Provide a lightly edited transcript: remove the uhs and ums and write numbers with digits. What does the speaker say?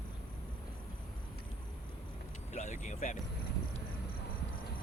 เราจะกินกาแฟไหม